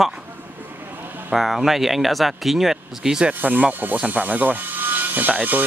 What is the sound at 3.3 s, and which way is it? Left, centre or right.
Speech, right.